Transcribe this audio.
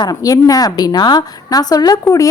என்ன அப்படின்னா, நான் சொல்லக்கூடிய